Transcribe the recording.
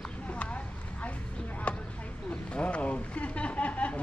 You know what? I've seen your advertisement. Uh-oh.